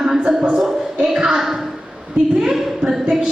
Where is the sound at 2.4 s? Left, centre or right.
Centre.